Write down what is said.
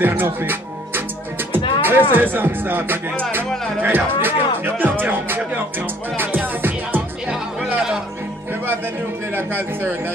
Nothing. Where you say the song start again? Hold on. There was a nuclear concert.